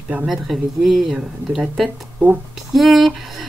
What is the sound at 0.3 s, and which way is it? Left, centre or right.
Speech, centre.